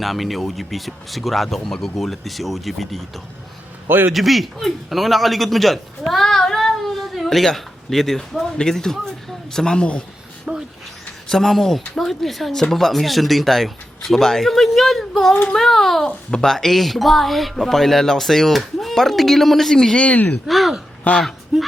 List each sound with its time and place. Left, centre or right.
0.0 s speech: centre
3.8 s a man's voice: right
4.1 s a man's voice: centre
10.5 s a sound: centre
11.3 s speech: centre
20.1 s speech: left
20.5 s speech: centre
21.1 s speech: left